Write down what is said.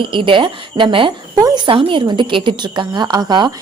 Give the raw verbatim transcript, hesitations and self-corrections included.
இத நம்ம போலீஸ் சாமியார் வந்து கேட்டுட்டு இருக்காங்க. ஆகா.